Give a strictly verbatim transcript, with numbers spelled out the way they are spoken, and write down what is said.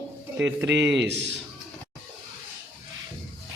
તેત્રીસ.